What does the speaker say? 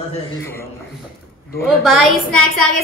ओ भाई स्नैक्स आ गए।